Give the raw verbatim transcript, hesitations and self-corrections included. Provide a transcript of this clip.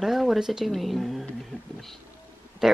What is it doing? Yeah, hit this. There.